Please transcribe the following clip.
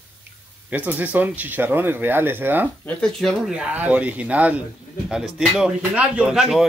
Estos sí son chicharrones reales, ¿verdad? Este es chicharrón real. Original, al estilo original y orgánico.